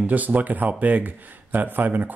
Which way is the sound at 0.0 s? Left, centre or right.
Right.